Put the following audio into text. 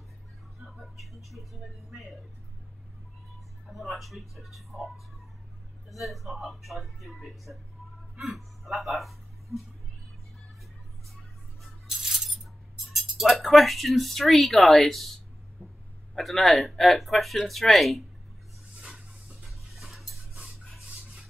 It's not about chicken chorizo in mayo. I don't like chorizo, it's too hot. And then it's not hot, try to give a bit. So, I love that. What, question 3, guys? I don't know. Question 3.